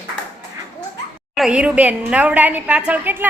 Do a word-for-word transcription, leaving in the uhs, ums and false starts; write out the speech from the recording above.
ચાલો હીરુબેન, નવડાની પાછળ કેટલા?